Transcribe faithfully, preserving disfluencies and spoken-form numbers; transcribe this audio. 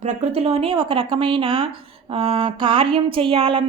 ప్రకృతిలోనే ఒక రకమైన కార్యం చెయ్యాలన్న.